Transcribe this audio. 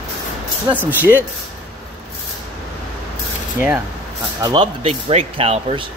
Isn't that some shit? Yeah, I love the big brake calipers.